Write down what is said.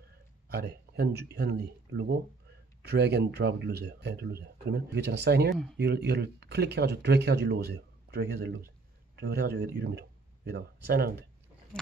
아래 현리 누르고 drag and drop 누르세요. 네, 누르세요. 그러면 이게 있잖아, sign here. 이거를 클릭해가지고 드래그 해가지고 일로 오세요. 드래그 해서 일로 오세요. 드래그 해가지고 이름으로 여기다가 사인하면 돼.